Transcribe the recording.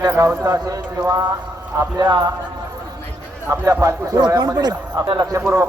गावचा असेल किंवा आपल्या आपल्या पालखी सोहळ्यामध्ये आपल्या लक्षपूर्वक.